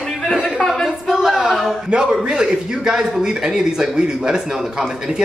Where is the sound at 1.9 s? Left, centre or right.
Right.